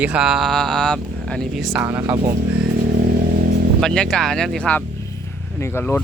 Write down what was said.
ดีครับ อันนี้พี่สาวนะครับผม บรรยากาศยังสิครับ อันนี้ก็รถ